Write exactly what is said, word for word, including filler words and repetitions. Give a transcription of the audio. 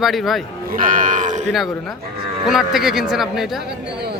বাড়ির ভাই? কিনা গরু না? কোন হাট থেকে কিনছেন আপনি এটা?